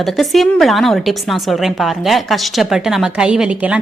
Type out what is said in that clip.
அதுக்கு சிம்பிளான ஒரு டிப்ஸ் நான் சொல்றேன் பாருங்க. கஷ்டப்பட்டு நம்ம கை வலிக்கெல்லாம்.